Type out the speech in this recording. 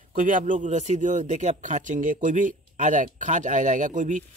कोई भी आप लोग रस्सी देके आप खाँचेंगे, कोई भी आ जाए खाँच आ जाएगा, कोई भी।